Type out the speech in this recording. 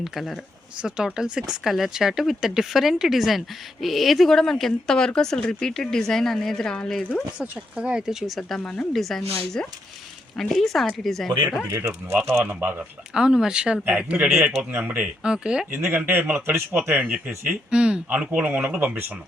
Colour. So total 6 colour chart with different design. ఏది కూడా మనకి ఎంతవరకు అసలు రిపీటెడ్ డిజైన్ అనేది రాలేదు. సో చక్కగా అయితే చూసేద్దాం మనం design wise. And ఈ సారీ డిజైన్ కూడా కొరియర్ కొద్దిగా లేట్ అవుతుంది, వాతావరణం బాగా అట్లా. అవును, వర్షాలు ప్యాకింగ్ రెడీ అయిపోతుంది వెంబడే. ఎందుకంటే మళ్ళీ తడిసిపోతాయని చెప్పేసి అనుకూలంగా ఉన్నప్పుడు పంపిస్తున్నాం.